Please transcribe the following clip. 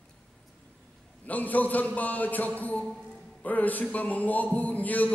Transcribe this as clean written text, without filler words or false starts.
Nang shaoshanpa Jacob, Beersheba me ngohpu nyike.